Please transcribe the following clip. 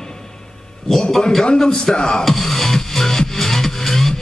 오빤 강남스타일.